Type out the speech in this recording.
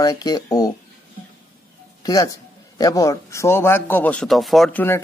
মানে কে? ও। ঠিক আছে? এরপর সৌভাগ্যবশত, ফরচুনেট।